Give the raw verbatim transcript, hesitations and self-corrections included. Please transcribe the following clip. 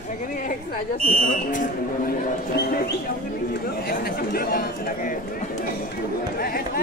Ini X aja susu.